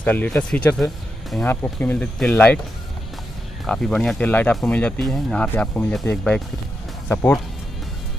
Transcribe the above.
इसका latest features है। यहाँ आपको मिलती है टेल लाइट, काफ़ी बढ़िया टेल लाइट आपको मिल जाती है। यहाँ पे आपको मिल जाती है एक बैक सपोर्ट।